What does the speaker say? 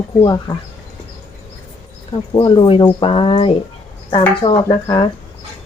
คั่วค่ะ ข้าวคั่วโรยลงไป ตามชอบนะคะ